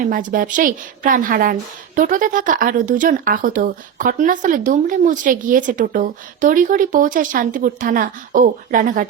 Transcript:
মাছ ব্যবসায়ী প্রাণ হারান। টোটোতে থাকা আরও দুজন আহত। ঘটনাস্থলে দুমড়ে মুচড়ে গিয়েছে টোটো। তড়িঘড়ি পৌঁছায় শান্তিপুর থানা ও রানাঘাট।